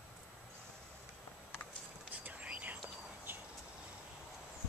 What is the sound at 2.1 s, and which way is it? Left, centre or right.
Whispering, right.